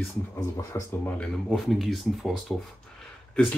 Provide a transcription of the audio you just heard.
Gießen, also was heißt normal, in einem offenen Gießen, Forsthof. Es